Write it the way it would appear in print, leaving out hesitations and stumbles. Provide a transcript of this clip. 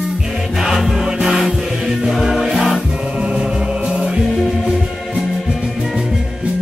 Ndinafuna ntchito ya Mbuye.